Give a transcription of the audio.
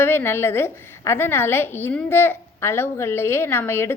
நல்லது. அதனால் இந்த அளவுகள்லையே நம்ம.